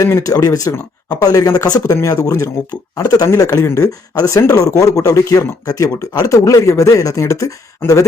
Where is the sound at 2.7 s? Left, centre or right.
Left.